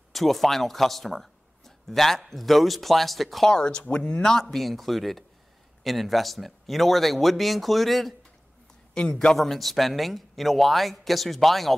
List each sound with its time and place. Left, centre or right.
0.1 s speech: centre
3.4 s speech: centre
9.1 s a man's voice: centre